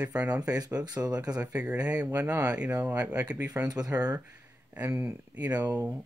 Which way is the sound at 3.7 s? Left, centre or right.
Right.